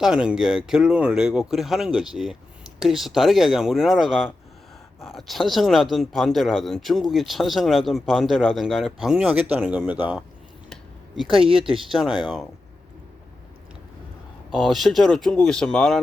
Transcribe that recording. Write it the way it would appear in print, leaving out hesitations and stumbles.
다는 게 결론을 내고 그래 하는 거지. 그래서 다르게 얘기하면 우리나라가 찬성을 하든 반대를 하든 중국이 찬성을 하든 반대를 하든 간에 방류하겠다는 겁니다. 이까 이해되시잖아요. 실제로 중국에서 말하는